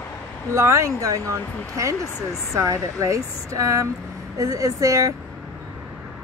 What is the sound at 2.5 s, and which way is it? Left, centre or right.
Speech, right.